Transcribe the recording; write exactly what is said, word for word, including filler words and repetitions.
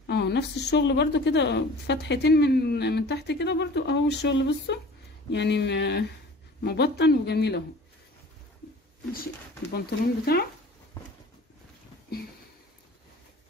آه نفس الشغل برضو كده، فتحتين من من تحت كده برضو اهو الشغل، بصوا يعني مبطن وجميل اهو. ماشي البنطلون بتاعه.